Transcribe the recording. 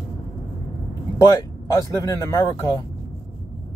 But us living in America,